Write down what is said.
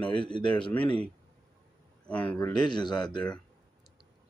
There's many religions out there.